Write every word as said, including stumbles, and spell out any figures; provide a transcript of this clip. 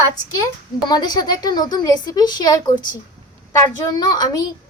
আজকে তোমাদের সাথে একটা নতুন রেসিপি শেয়ার করছি। তার জন্য আমি